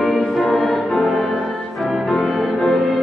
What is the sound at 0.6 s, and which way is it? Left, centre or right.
Music, left.